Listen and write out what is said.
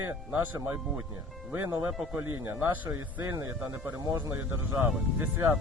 Наше майбутнє. Ви нове покоління нашої сильної та непереможної держави. Зі святом!